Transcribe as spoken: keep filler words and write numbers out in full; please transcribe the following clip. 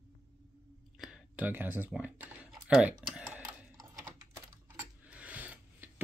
Doug has his wine. All right.